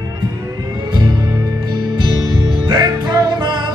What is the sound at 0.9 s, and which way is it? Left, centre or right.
Music, right.